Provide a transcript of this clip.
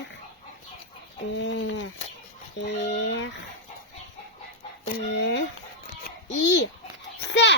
Е, Р, Е, І. Все.